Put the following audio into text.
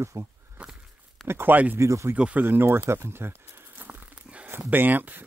Beautiful. Not quite as beautiful. You go further north up into Banff.